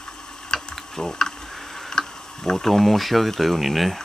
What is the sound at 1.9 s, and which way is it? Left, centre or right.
Insect, centre.